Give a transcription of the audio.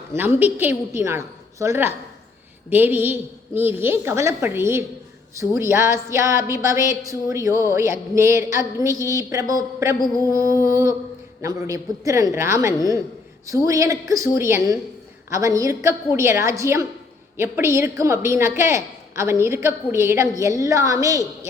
நம்பிக்கை ஊட்டினாளாம். சொல்கிறா, தேவி நீர் ஏன் கவலைப்படுறீர்? சூர்யாஸ்யாபி பவேத் சூரியோ அக்னேர் அக்னிஹி பிரபு. நம்மளுடைய புத்திரன் ராமன் சூரியனுக்கு சூரியன். அவன் இருக்கக்கூடிய ராஜ்யம் எப்படி இருக்கும் அப்படின்னாக்க, அவன் இருக்கக்கூடிய இடம் எல்லாமே.